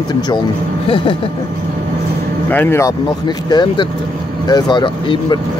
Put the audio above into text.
Schon. Nein, wir haben noch nicht geerntet. Es war ja immer